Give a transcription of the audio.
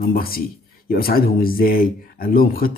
Number C. يبقى ساعدهم إزاي؟ قال لهم خطة.